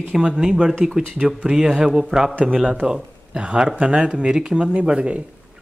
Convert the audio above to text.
कीमत नहीं बढ़ती कुछ, जो प्रिय है वो प्राप्त मिला तो हार पहनाए तो मेरी कीमत नहीं बढ़ गई।